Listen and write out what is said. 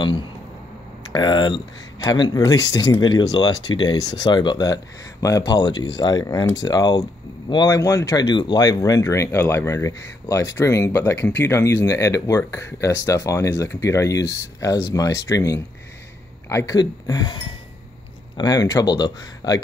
Haven't released any videos the last 2 days, so sorry about that. My apologies. I wanted to try to do live streaming, but that computer I'm using to edit work stuff on is the computer I use as my streaming. I could, I'm having trouble though.